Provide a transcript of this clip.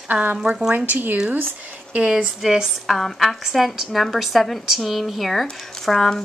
We're going to use is this accent number 17 here from